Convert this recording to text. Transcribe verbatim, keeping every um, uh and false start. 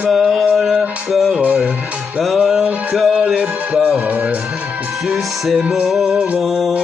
Paroles, paroles, paroles, encore des paroles, tu sais mots.